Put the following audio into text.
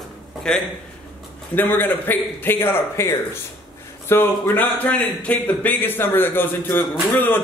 Okay? And then we're going to take out our pairs. So we're not trying to take the biggest number that goes into it. We really want